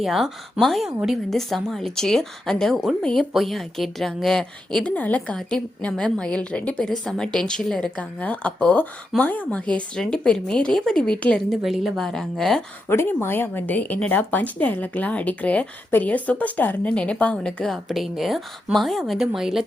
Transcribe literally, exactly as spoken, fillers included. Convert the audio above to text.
மாயா ஓடி வந்து சமாளிச்சு அந்த உண்மையை பொய்யாக்கிடுறாங்க. இதனால கார்த்தி நம்ம மயில் ரெண்டு பேரும் செம டென்ஷன்ல இருக்காங்க. அப்போ மாயா மகேஷ் ரெண்டு பேருமே ரேவதி வீட்டில இருந்து வெளியில வராங்க. உடனே மாயா வந்து என்னடா பஞ்ச் டயலாக்லாம் அடிக்கிற, பெரிய சூப்பர் ஸ்டார்னு நினைப்பா உனக்கு அப்படின்னு மாயா வந்து மயில.